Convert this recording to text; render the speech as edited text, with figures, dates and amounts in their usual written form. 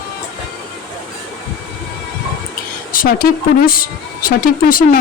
সঠিক পুরুষের।